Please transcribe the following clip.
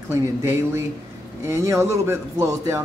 Clean it daily, and you know, a little bit flows down.